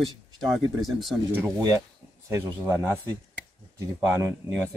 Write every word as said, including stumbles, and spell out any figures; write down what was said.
Estão aqui presentes São Tiri kuuya saizvozvo zanhasi tiri pano.